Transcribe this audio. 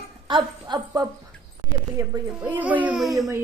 Up up up.